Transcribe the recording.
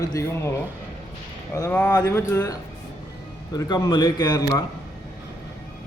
എത്തിക്കൊണ്ടോളൂ. അത് ആദ്യം വെച്ചത് ഒരു കമ്മല് കേരള.